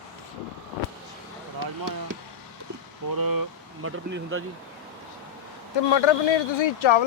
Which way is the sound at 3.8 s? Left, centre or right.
Right.